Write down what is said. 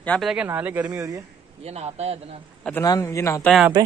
यहाँ पे जाके नहा ले, गर्मी हो रही है। ये नहाता है अदनान। अदनान ये नहाता है यहाँ पे।